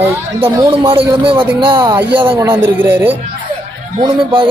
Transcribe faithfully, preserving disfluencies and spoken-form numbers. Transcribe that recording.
இந்த மூணு மாடுகளுமே பார்த்தீங்கன்னா ஐயா தான் கொண்டாந்துருக்கிறாரு. மூணுமே பார்க்க.